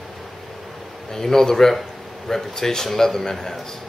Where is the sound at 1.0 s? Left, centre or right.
Centre.